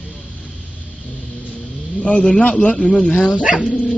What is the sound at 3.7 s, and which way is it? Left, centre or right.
Dog, left.